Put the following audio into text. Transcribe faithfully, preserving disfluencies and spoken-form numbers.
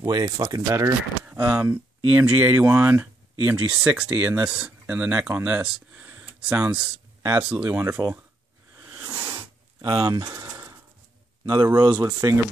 Way fucking better. Um, E M G eighty-one, E M G sixty in this, in the neck on this. Sounds absolutely wonderful. Um, another rosewood finger.